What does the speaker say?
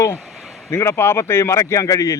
നിങ്ങളുടെ പാപത്തെ മറയ്ക്കാൻ കഴിയില്ല.